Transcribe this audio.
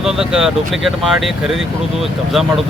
ಒಂದೊಂದು ಡೂಪ್ಲಿಕೇಟ್ ಮಾಡಿ ಖರೀದಿ ಕೊಡೋದು, ಕಬ್ಜಾ ಮಾಡೋದು.